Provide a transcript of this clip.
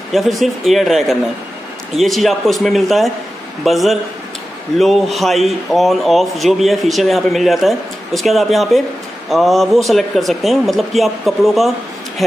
या फिर सिर्फ एयर ड्राई करना है। ये चीज़ आपको इसमें मिलता है। Buzzer, low, high, on, off जो भी है फीचर यहाँ पे मिल जाता है। उसके बाद आप यहाँ पे वो सेलेक्ट कर सकते हैं, मतलब कि आप कपड़ों का।